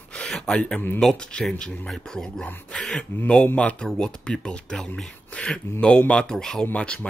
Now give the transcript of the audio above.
I am not changing my program, no matter what people tell me, no matter how much my